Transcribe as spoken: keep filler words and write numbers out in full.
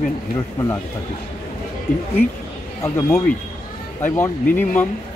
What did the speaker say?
And Hiroshima, Nagasaki. In each of the movies, I want minimum.